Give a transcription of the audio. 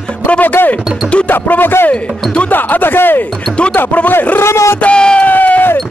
Provoqué, tuta, provoqué, tuta, ataqué, tuta, provoqué, remate.